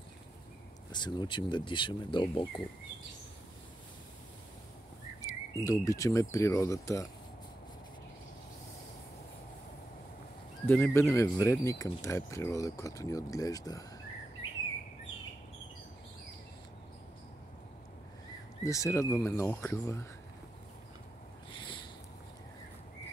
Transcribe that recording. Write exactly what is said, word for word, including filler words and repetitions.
Да се научим да дишаме дълбоко, да обичаме природата, да не бъдем вредни към тая природа, която ни отглежда. Да се радваме на охлюва.